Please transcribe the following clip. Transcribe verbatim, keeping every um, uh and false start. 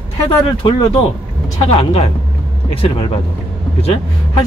페달을 돌려도 차가 안 가요. 엑셀을 밟아도. 그죠?